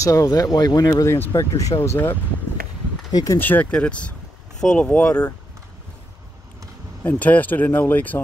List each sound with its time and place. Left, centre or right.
0.0 s speech: left
1.3 s speech: left
1.8 s speech: left
3.1 s speech: left
3.3 s speech: left
3.7 s speech: centre
7.0 s speech: left